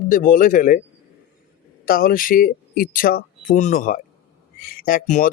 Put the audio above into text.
বলে ফেলে, তাহলে সে ইচ্ছা পূর্ণ হয়। এক।